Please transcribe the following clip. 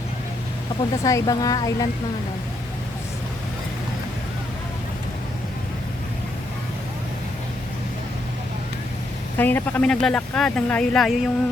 Papunta sa ibang island, mga loves. Kanina pa kami naglalakad. Ang layo-layo yung